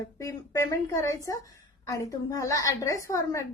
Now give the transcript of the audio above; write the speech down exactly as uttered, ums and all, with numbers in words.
Payment करायचं आणि तुम्हाला ॲड्रेस फॉर्मॅट.